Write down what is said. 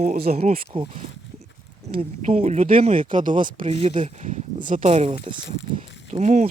Загрузку ту людину, яка до вас приїде затарюватися. Тому